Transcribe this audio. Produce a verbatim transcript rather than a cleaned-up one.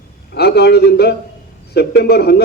ಆ ಕಾರಣದಿಂದ ಸೆಪ್ಟೆಂಬರ್ ಹನ್ನೊಂದು.